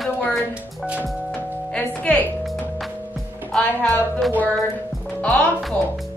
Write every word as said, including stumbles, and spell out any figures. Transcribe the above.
The word escape. I have the word awful.